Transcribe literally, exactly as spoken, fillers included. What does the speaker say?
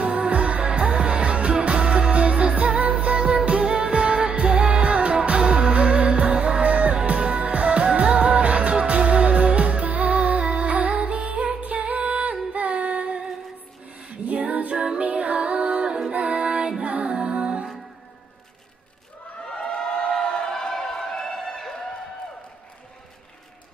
그 끝에서 상상한 그대로 깨어날 테니 놀아줄 테니까. I'll be your canvas. You draw me all night long.